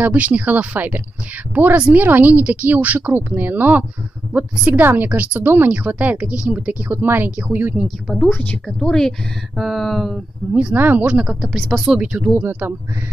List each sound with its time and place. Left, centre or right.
0.0 s speech: right
6.9 s speech: right
7.7 s a sound: centre
8.3 s a woman's voice: left
8.6 s speech: centre
9.6 s a sound: centre
10.7 s speech: right
11.5 s a sound: centre
12.0 s speech: centre
12.3 s speech: right